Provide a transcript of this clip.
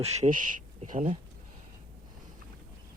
শেষ এখানে।